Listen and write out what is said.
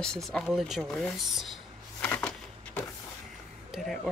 This is all the drawers that I